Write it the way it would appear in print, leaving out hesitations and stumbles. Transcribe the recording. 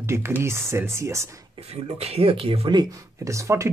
degrees Celsius. If you look here carefully, it is 40.